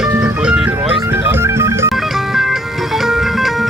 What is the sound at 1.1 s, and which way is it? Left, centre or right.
Music, right.